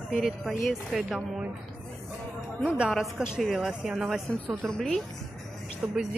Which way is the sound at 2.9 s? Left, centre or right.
Centre.